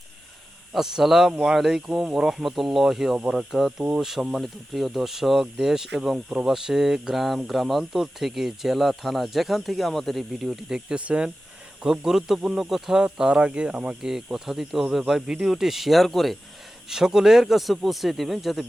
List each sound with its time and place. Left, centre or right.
0.7 s speech: centre
10.8 s speech: centre